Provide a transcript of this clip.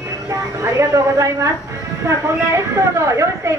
ありがとうございます。さあ、こんなエピソードを用意してい